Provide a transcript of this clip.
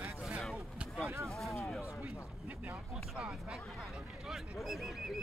Now, the problem is when you yell at Dip down, slides back behind it.